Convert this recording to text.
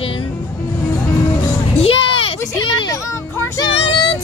Yes! We seen him at the car show.